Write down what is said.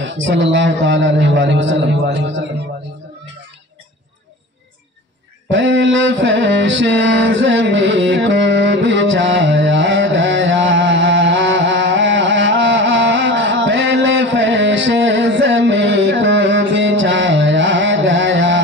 सल्लल्लाहु ताला अलैहि वसल्लम। पहले फर्श ज़मीं को बिछाया गया, पहले फर्श ज़मीं को बिछाया गया।